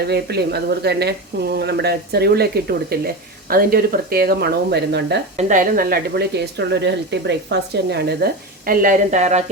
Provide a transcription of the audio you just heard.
വേപ്പിലയും അതുപോലെ തന്നെ നമ്മുടെ ചെറിയുള്ളിയൊക്കെ ഇട്ട് കൊടുത്തില്ലേ, അതിന്റെ ഒരു പ്രത്യേക മണവും വരുന്നുണ്ട്. എന്തായാലും നല്ല അടിപൊളി ടേസ്റ്റുള്ളൊരു ഹെൽത്തി ബ്രേക്ക്ഫാസ്റ്റ് തന്നെയാണിത്. എല്ലാവരും തയ്യാറാക്കി.